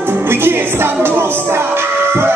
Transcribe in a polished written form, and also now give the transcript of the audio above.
We can't stop, we won't stop.